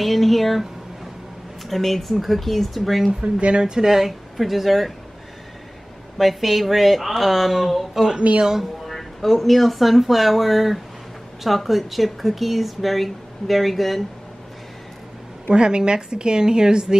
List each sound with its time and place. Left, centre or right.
0.0 s speech: centre
1.7 s speech: centre
3.2 s speech: right; by 4.9 s centre
6.1 s speech: centre
8.8 s speech: centre
15.5 s a woman's voice: right